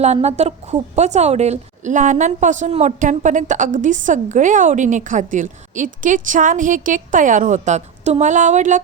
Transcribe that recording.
मुलांना तर खूपच आवडेल. लहानांपासून मोठ्यांपर्यंत अगदी सगळे आवडीने खातील, इतके छान हे केक तयार होतात. तुम्हाला आवडला?